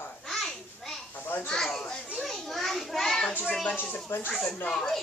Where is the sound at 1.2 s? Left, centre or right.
Left.